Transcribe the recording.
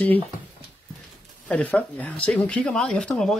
Er det før? Ja, se, hun kigger meget efter mig, hvor